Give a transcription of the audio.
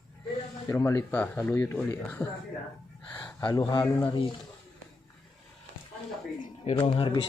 Pero maliit pa, saluyot uli. Halo-halo na rito. Pero ang harvest.